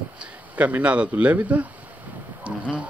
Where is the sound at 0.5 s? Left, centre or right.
Right.